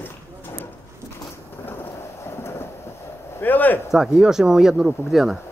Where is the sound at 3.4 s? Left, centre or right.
Left.